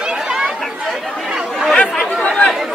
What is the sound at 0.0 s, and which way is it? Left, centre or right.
Chatter, centre.